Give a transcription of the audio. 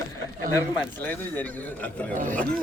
എല്ലാവർക്കും മനസ്സിലായെന്ന് വിചാരിക്കുന്നു. അത്രയേ ഉള്ളൂ.